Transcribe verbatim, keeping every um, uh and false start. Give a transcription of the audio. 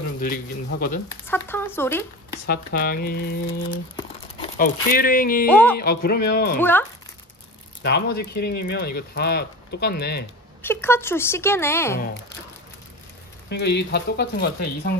좀 들리긴 하거든. 사탕 소리? 사탕이, 아, 키링이. 어? 아, 그러면 뭐야? 나머지 키링이면 이거 다 똑같네. 피카츄 시계네. 어. 그러니까 이게 다 똑같은 것 같아. 이상.